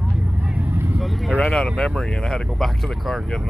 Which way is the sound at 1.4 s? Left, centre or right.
Centre.